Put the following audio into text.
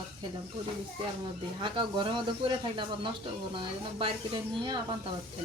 খেলাম পুরি তেল মধ্যে হাঁকা ঘরের মধ্যে পড়ে থাকলে আবার নষ্ট হবো না, এই জন্য বাইর করে নিয়ে পান্তা ভাত খেলাম।